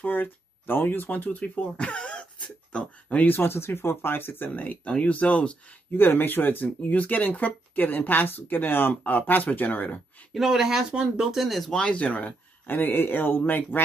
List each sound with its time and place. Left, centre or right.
0.0 s speech: left
3.3 s speech: left
4.8 s speech: left
5.9 s speech: left
10.3 s speech: centre
11.8 s speech: left
12.6 s speech: left